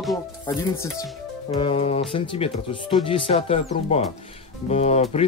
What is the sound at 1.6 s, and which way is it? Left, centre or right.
Speech, centre.